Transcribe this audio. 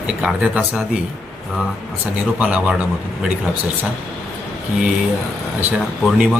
एक अर्ध्या तासाआधी असा निरोप आला वॉर्डामधून मेडिकल ऑफिसरचा की अशा पौर्णिमा.